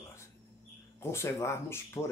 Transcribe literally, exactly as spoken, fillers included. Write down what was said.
Conservarmos por